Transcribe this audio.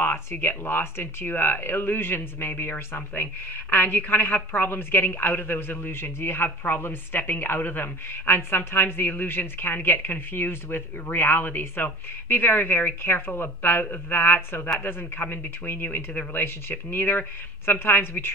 You get lost into illusions maybe or something. And you kind of have problems getting out of those illusions. You have problems stepping out of them. And sometimes the illusions can get confused with reality. So be very, very careful about that, so that doesn't come in between you into the relationship neither. Sometimes we